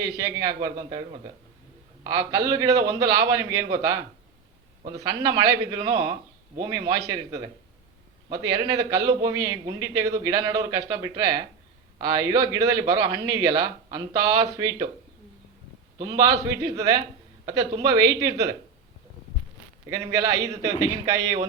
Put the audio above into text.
Shaking ಆಗಬಾರ್ದು ಅಂತ ಹೇಳಿ ಮಾಡ್ತಾರೆ. ಆ ಕಲ್ಲು ಗಿಡದ ಒಂದು ಲಾಭ ನಿಮ್ಗೆ ಏನು ಗೊತ್ತಾ? ಒಂದು ಸಣ್ಣ ಮಳೆ ಬಿದ್ರೂ ಭೂಮಿ ಮಾಯ್ಶ್ಚರ್ ಇರ್ತದೆ. ಮತ್ತು ಎರಡನೇದು, ಕಲ್ಲು ಭೂಮಿ ಗುಂಡಿ ತೆಗೆದು ಗಿಡ ನೆಡೋರು ಕಷ್ಟ ಬಿಟ್ಟರೆ, ಆ ಇರೋ ಗಿಡದಲ್ಲಿ ಬರೋ ಹಣ್ಣು ಇದೆಯಲ್ಲ, ಅಂಥ ಸ್ವೀಟು, ತುಂಬ ಸ್ವೀಟ್ ಇರ್ತದೆ ಮತ್ತು ತುಂಬ ವೆಯ್ಟ್ ಇರ್ತದೆ. ಈಗ ನಿಮಗೆಲ್ಲ 5 ತೆಂಗಿನಕಾಯಿ.